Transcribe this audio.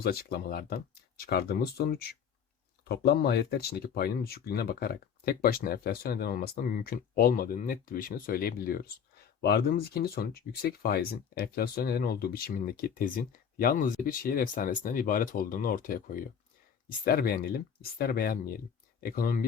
Açıklamalardan çıkardığımız sonuç, toplam maliyetler içindeki payının düşüklüğüne bakarak tek başına enflasyon neden olmasının mümkün olmadığını net bir biçimde söyleyebiliyoruz. Vardığımız ikinci sonuç, yüksek faizin enflasyona neden olduğu biçimindeki tezin yalnızca bir şehir efsanesinden ibaret olduğunu ortaya koyuyor. İster beğenelim, ister beğenmeyelim. Ekonomi